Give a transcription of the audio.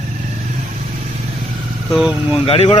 তো গাড়ি ঘোড়া।